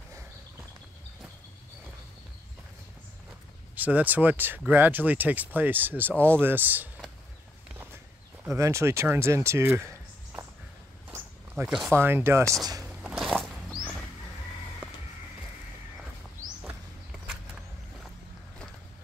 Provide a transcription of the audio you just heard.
So that's what gradually takes place, is all this eventually turns into like a fine dust.